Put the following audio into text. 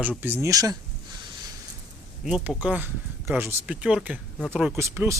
Пізніше. Ну, поки кажу, з п'ятерки на тройку з плюсом.